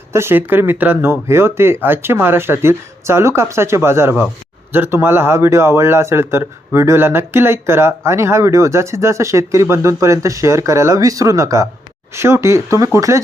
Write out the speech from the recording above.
तर शेतकरी मित्रांनो, हे होते आजचे महाराष्ट्रातील चालू कापसाचे बाजारभाव. जर तुम्हाला हा व्हिडिओ आवडला असेल तर व्हिडिओला नक्की लाईक करा आणि हा व्हिडिओ जास्तीत जास्त शेतकरी बंधूंपर्यंत शेअर करायला विसरू नका. शेवटी तुम्ही कुठल्या